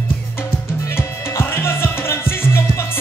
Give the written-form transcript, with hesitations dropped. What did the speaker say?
Arriba San Francisco.